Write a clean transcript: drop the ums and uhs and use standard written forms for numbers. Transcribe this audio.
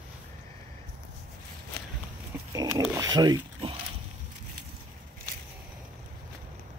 We'll see.